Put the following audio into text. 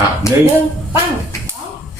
อ่ะหนึ่ง หนึ่งปั้งสอง